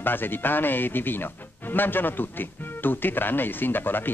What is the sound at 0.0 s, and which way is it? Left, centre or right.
Speech, left.